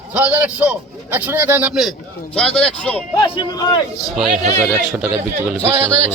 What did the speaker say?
6100, 100 টাকা দেন আপনি। 6100। 6100 টাকা বিক্রি করলে বিশাল বড়।